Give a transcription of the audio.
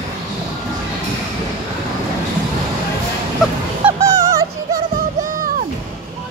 She got it all down.